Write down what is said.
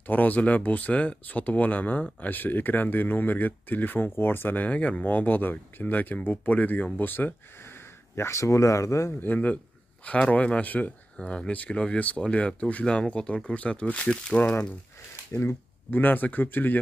Tarozilar bo'lsa, sotib olaman. Ana shu ekrandagi nomerga telefon qilib yuborsalar, agar mabodo kimda kim bo'lib qoladigan bo'lsa, yaxshi bo'lardi. Endi har oy mana shu necha kilo вес olyapti, o'shalarni qator ko'rsatib o'tib ketib turaverardim. Endi bu narsa ko'pchilikka.